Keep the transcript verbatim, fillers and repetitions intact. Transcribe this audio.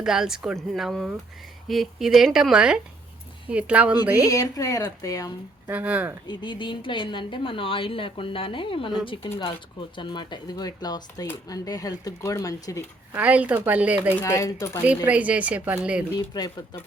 కాల్చుకుంటున్నాము. ఇ- ఇదేంటమ్మా ఇట్లా ఉంది? Air fryer అత్తయ్య. ఆహా. ఇది దీంట్లో ఏంటంటే మనం ఆయిల్ లేకుండానే మనం చికెన్ కాల్చుకోవచ్చు అనమాట. ఇదిగో ఇట్లా వస్తాయి. అంటే హెల్త్ కూడా మంచిది. ఆయిల్తో పని లేదు అయితే. ఆయిల్తో పని. డీప్ ఫ్రై చేసే పని లేదు. డీప్ ఫ్రై తో.